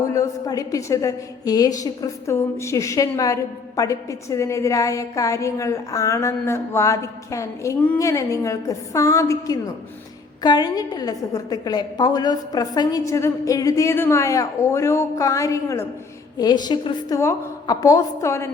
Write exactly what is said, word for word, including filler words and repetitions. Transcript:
പൗലോസ് പഠിപ്പിച്ചത് യേശുക്രിസ്തുവും ശിഷ്യന്മാരും പഠിപ്പിച്ചതിനെതിരായ കാര്യങ്ങൾ ആണെന്ന് വാദിക്കാൻ എങ്ങനെ നിങ്ങൾക്ക് സാധിക്കുന്നു? കഴിഞ്ഞിട്ടില്ല സുഹൃത്തുക്കളെ, പൗലോസ് പ്രസംഗിച്ചതും എഴുതിയതുമായ ഓരോ കാര്യങ്ങളും യേശുക്രിസ്തുവോ അപ്പോസ്തോലൻ.